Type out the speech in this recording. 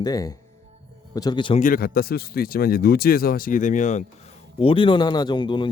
뭐 저렇게 전기를 갖다 쓸 수도 있지만 이제 노지에서 하시게 되면 올인원 하나 정도는.